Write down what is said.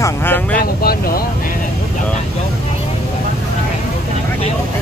Thẳng hàng đi. Một bên nữa.